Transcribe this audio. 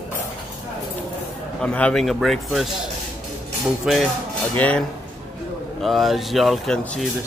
I'm having a breakfast buffet again. As y'all can see, this